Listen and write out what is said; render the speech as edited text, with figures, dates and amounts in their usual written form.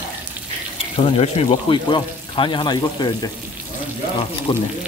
저는 열심히 먹고 있고요. 간이 하나 익었어요, 이제. 아, 죽겠네.